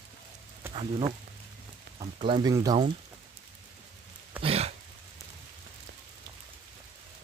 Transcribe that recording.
And you know, I'm climbing down.